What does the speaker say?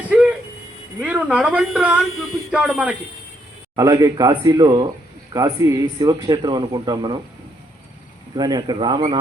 మీరు నడవండిరా అని చూపించాడు మనకి. అలాగే కాశీలో, కాశీ శివక్షేత్రం అనుకుంటాం మనం, కానీ అక్కడ.